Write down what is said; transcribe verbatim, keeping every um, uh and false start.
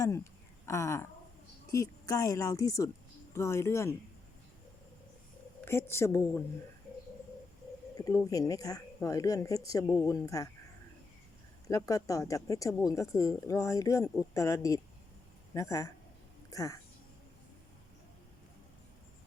อน ที่ใกล้เราที่สุดรอยเลื่อน เพชรบูรณ์ ลูกๆเห็นไหมคะ รอยเลื่อนเพชรบูรณ์ค่ะ แล้วก็ต่อจากเพชรบูรณ์ก็คือรอยเลื่อนอุตรดิตถ์ นะคะ ค่ะ